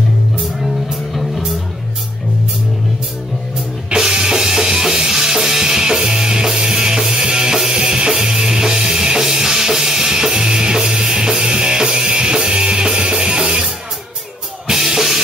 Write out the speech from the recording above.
(no speech)